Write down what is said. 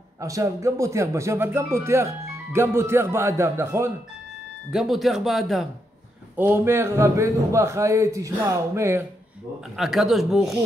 עכשיו, גם בוטח בהשם, אבל גם בוטח באדם, נכון? גם בוטח באדם. אומר רבנו בחיי, תשמע, אומר, הקדוש ברוך הוא.